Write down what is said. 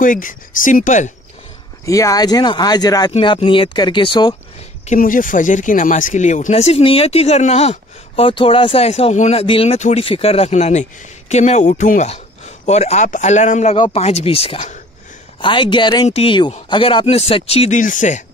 एक सिंपल, ये आज है ना, आज रात में आप नियत करके सो कि मुझे फजर की नमाज के लिए उठना, सिर्फ नियत ही करना, हाँ, और थोड़ा सा ऐसा होना, दिल में थोड़ी फिक्र रखना नहीं कि मैं उठूँगा, और आप अलार्म लगाओ 5:20 का। I guarantee you, अगर आपने सच्ची दिल से।